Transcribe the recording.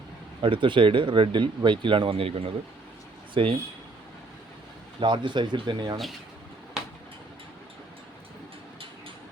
അടുത്ത ഷെയ്ഡ് റെഡിൽ വൈറ്റിലാണ് വന്നിരിക്കുന്നത്. Same large സൈസിൽ തന്നെയാണ്.